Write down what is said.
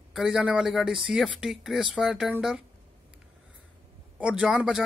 करी जाने वाली गाड़ी CFT crash fire tender और जान बचाने।